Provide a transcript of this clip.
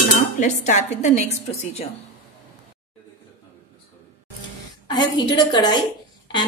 Now let's start with the next procedure. I have heated a kadai and